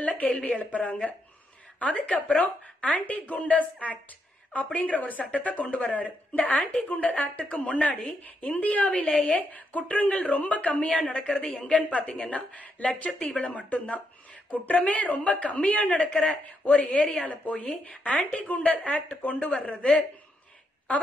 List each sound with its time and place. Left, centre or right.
0.0 s a sound: left
0.6 s a woman's voice: left
5.9 s a woman's voice: left